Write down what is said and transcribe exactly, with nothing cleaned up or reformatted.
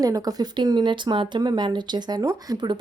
నేను ఒక fifteen minutes మాత్రమే మేనేజ్ చేశాను. ఇప్పుడు.